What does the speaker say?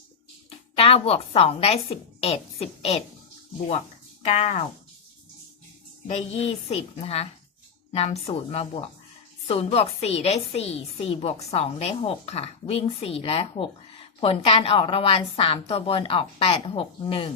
9บวก2ได้11 11บวก9ได้20นะคะ นำ0มาบวก0บวก4ได้4 4บวก2ได้6ค่ะ วิ่ง4และ6ผลการออกรางวัล3ตัวบนออก8 6 1